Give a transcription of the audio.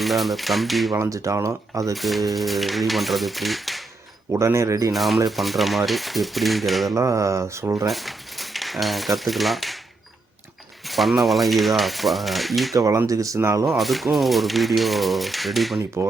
அந்த கம்பி வளைஞ்சிட்டாலும் அதுக்கு ரெடி பண்ணுறது எப்படி, உடனே ரெடி நாமளே பண்ணுற மாதிரி எப்படிங்கிறதெல்லாம் சொல்கிறேன். கற்றுக்கலாம். பண்ணை வளையுதா, ஈக்க வளைஞ்சிக்கிச்சுனாலும் அதுக்கும் ஒரு வீடியோ ரெடி பண்ணி.